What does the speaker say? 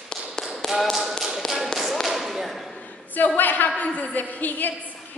It kind of dissolved at the end. So what happens is if he gets